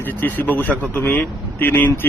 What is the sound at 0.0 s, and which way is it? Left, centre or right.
A man's voice, left.